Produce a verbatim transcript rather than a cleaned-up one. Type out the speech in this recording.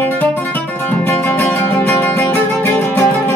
(no speech)